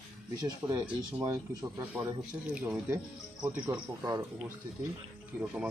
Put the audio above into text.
বিশেষ করে এই সময় কৃষকরা করে হচ্ছে যে জমিতে ক্ষতিকর পোকার উপস্থিতি কীরকম।